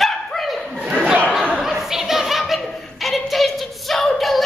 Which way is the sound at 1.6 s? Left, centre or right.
Centre.